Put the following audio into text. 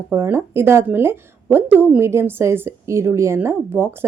ಹಾಕೊಳ್ಳೋಣ. ಇದಾದಮೇಲೆ ಒಂದು ಮೀಡಿಯಮ್ ಸೈಜ್ ಈರುಳ್ಳಿಯನ್ನು ಬಾಕ್ಸ್.